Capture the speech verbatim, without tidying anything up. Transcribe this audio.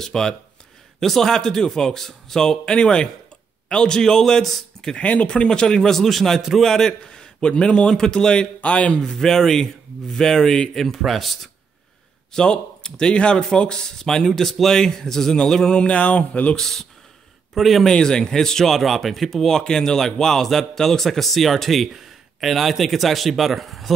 But this will have to do, folks. So anyway, L G OLEDs can handle pretty much any resolution I threw at it with minimal input delay. I am very, very impressed. So there you have it, folks. It's my new display. This is in the living room now. It looks pretty amazing. It's jaw-dropping. People walk in, they're like, wow, that, that looks like a C R T. And I think it's actually better.